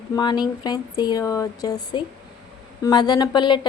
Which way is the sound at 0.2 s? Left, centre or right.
Centre.